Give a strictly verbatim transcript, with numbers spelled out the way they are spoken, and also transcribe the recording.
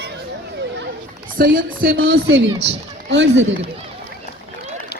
Sayın Sema Sevinç, arz ederim.